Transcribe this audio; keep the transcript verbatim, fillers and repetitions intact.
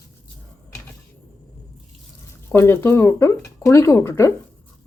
கொஞ்சம் தூவி விட்டு குலுக்கி விட்டுட்டு.